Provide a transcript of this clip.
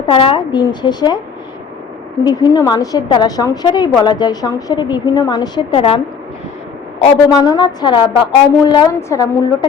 তারা দিন শেষে বিভিন্ন মানুষের দ্বারা, সংসারেই বলা যায়, সংসারে বিভিন্ন মানুষের দ্বারা অবমাননা ছাড়া বা অমূল্যায়ন ছাড়া মূল্যটা।